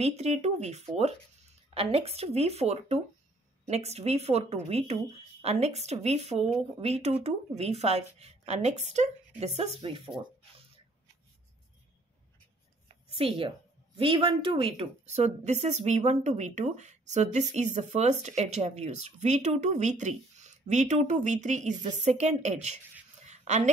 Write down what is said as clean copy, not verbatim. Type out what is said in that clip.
V3 to V4, and next V4 to, next V4 to V2, and next V2 to V5, and next this is V4. See here, V1 to V2. So this is V1 to V2. So this is the first edge I have used. V2 to V3. V2 to V3 is the second edge. And